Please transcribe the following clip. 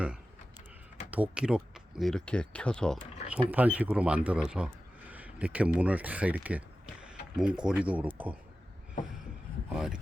도끼로 이렇게 켜서 송판식으로 만들어서 이렇게 문을 다 이렇게 문고리도 그렇고.